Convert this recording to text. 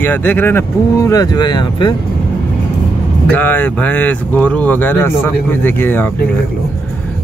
यह देख रहे हैं ना पूरा जो है यहाँ पे गाय भैंस गोरू वगैरह सब कुछ देखिए यहाँ पे। देख लो।